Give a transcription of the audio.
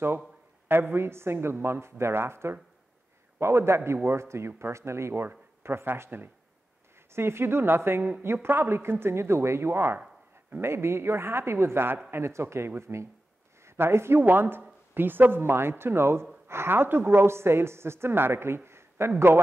So every single month thereafter, what would that be worth to you personally or professionally? See, if you do nothing, you probably continue the way you are. Maybe you're happy with that and it's okay with me. Now, if you want peace of mind to know how to grow sales systematically, then go